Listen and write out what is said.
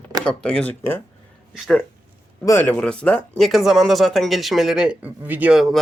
Çok da gözükmüyor. İşte böyle burası da. Yakın zamanda zaten gelişmeleri videolar.